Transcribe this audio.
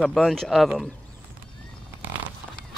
A bunch of them.